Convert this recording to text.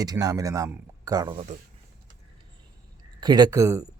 വിയറ്റ്നാമിനെ നാം കാണുന്നത്. കിഴക്ക്.